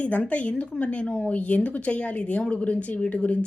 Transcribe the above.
ఇదంతా ఎందుకు మరి నేను ఎందుకు చేయాలి దేవుడి గురించి వీటి గురించి?